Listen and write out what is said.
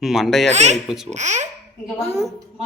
மண்டையாட்டி ஆகிப்போச்சு. இங்க வாங்க.